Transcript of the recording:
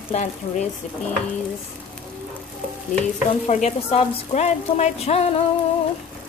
Plant recipes. Please don't forget to subscribe to my channel.